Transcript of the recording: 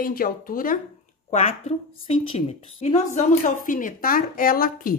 Tem de altura 4 centímetros. E nós vamos alfinetar ela aqui.